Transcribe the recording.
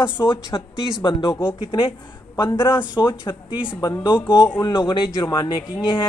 1536 बंदों को, कितने? 1536 बंदों को उन लोगों ने जुर्माने किए हैं।